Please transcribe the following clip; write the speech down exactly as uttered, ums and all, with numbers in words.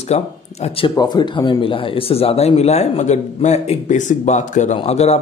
का अच्छे प्रॉफिट हमें मिला है, इससे ज़्यादा ही मिला है, मगर मैं एक बेसिक बात कर रहा हूँ। अगर आप।